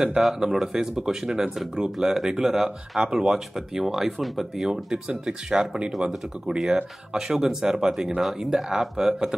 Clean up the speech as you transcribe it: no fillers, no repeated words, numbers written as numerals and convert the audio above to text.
ரீசெண்டாக நம்மளோட Facebook question and answer குரூப்பில் ரெகுலராக ஆப்பிள் வாட்ச் பற்றியும் ஐஃபோன் பற்றியும் tips and tricks share பண்ணிட்டு வந்துட்டு இருக்கக்கூடிய அசோகன் சார் பார்த்தீங்கன்னா இந்த ஆப்பை பற்றின